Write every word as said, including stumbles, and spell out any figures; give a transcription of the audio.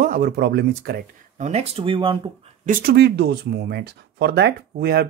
Our problem is correct. Now next we want to distribute those moments. For that we have